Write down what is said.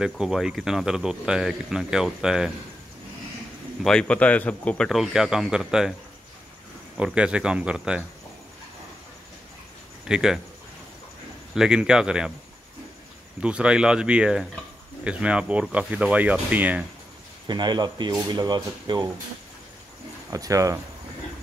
देखो भाई कितना दर्द होता है, कितना क्या होता है। भाई पता है सबको पेट्रोल क्या काम करता है और कैसे काम करता है, ठीक है। लेकिन क्या करें अब, दूसरा इलाज भी है इसमें। आप और काफ़ी दवाई आती हैं, फिनाइल आती है, वो भी लगा सकते हो। अच्छा।